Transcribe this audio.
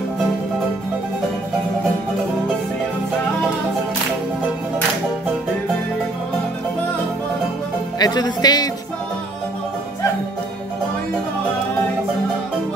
Enter the stage.